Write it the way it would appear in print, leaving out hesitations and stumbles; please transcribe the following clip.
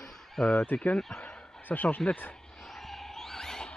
Tekken, ça change net.